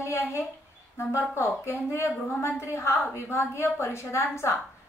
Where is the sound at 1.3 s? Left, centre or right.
Left.